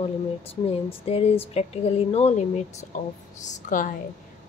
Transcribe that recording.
Limits means there is practically no limits of sky.